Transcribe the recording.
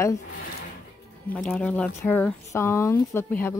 My daughter loves her songs. Look, we have